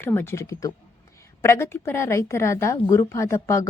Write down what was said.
ಕಾರ್ಯಕ್ರಮ ಜರುಗಿತು. ಪ್ರಗತಿಪರ ರೈತರಾದ ಗುರುಪಾದಪ್ಪ.